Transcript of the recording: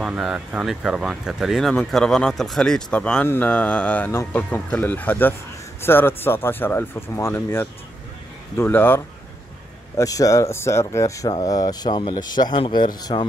الثاني كرفان كاتالينا من كرفانات الخليج. طبعا ننقلكم كل الحدث. سعره 19,800 دولار. السعر غير شامل الشحن، غير شامل.